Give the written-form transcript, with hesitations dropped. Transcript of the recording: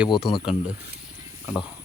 പോത്ത് നിൽക്കുന്നുണ്ട് കണ്ടോ.